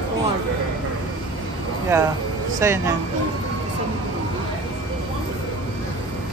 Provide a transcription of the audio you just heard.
Yeah, se ingacn.